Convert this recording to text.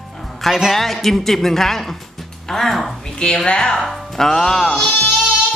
ใครแพ้กินจิบหนึ่งครั้ง อ้าว มีเกมแล้ว อ๋อ